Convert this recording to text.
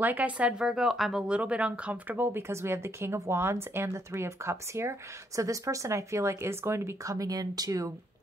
Like I said, Virgo, I'm a little bit uncomfortable because we have the King of Wands and the Three of Cups here. So this person I feel like is going to be coming into